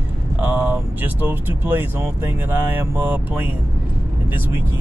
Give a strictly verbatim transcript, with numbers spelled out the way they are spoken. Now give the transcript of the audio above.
Um, just those two plays, the only thing that I am uh, playing this weekend.